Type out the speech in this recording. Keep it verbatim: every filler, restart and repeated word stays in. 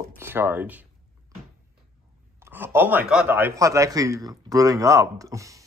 Charge. Oh my god, the iPod's actually booting up.